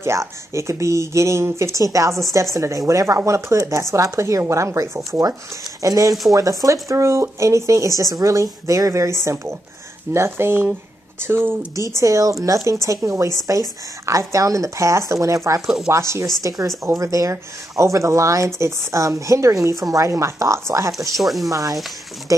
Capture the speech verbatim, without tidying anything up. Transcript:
It could be getting fifteen thousand steps in a day. Whatever I wanna put, that's what I put here, what I'm grateful for. And then for the flip through, anything, it's just really very, very simple. Nothing too detailed, nothing taking away space. I found in the past that whenever I put washi or stickers over there, over the lines, it's, um, hindering me from writing my thoughts. So I have to shorten my